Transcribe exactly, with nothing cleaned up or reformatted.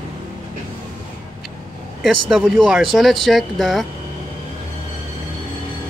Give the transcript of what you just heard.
S W R. So let's check the